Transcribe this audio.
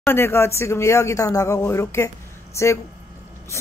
애가 지금 예약이 다 나가고 이렇게 제.